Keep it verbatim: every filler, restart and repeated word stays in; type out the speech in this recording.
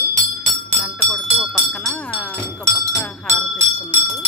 గంట కొడుతూ ఒక పక్కన ఇంకో పక్క హారతిస్తున్నారు.